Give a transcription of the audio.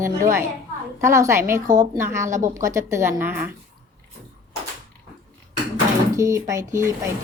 งินด้วย ถ้าเราใส่ไม่ครบนะคะ ระบบก็จะเตือนนะคะ ไปที่ไปที่ไป